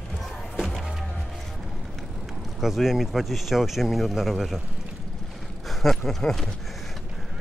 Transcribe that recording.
Pokazuje mi 28 minut na rowerze.